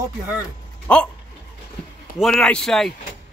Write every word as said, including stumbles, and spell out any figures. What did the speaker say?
Hope you heard it. Oh, what did I say?